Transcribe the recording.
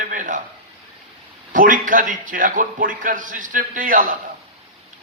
মেয়েরা পরীক্ষা দিচ্ছে। এখন পরীক্ষার সিস্টেমটাই আলাদা।